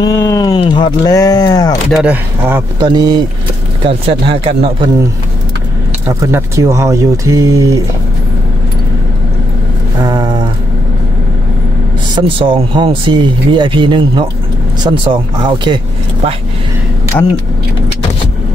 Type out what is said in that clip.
ຮອດແລ້ວ ດຽວໆ ຕອນນີ້ການແຊັດຫາກັນເນາະ ເພິ່ນນັດຄິວເຮົາຢູ່ທີ່ຊັ້ນ 2 ຫ້ອງ 4 VIP 1 ເນາະ ຊັ້ນ 2. ໂອເຄ ໄປ ອັນ